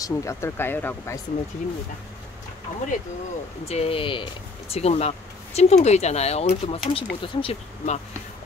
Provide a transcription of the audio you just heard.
게 어떨까요? 라고 말씀을 드립니다. 아무래도 이제 지금 막 찜통더위잖아요. 오늘도 뭐 35도, 30 막.